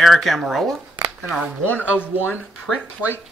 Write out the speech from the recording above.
Aric Almirola, and our 1 of 1 print plate.